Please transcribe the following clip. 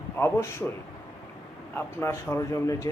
অবশ্যই আপনার সরজমিনে।